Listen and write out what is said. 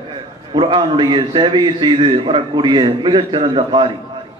குர்ஆனுடைய சேவையை செய்து வரக்கூடிய மிகச்சிறந்த காரி.